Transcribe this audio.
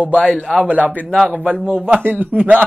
Mobile. Ah, malapit na, Cabal Mobile.